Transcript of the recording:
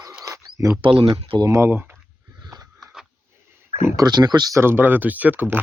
Не впало, не поламало. Ну, коротше, не хочеться розбирати ту сітку, бо.